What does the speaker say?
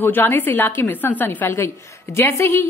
हो जाने से इलाके में सनसनी फैल गई। जैसे ही